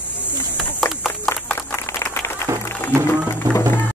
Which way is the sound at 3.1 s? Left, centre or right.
Left.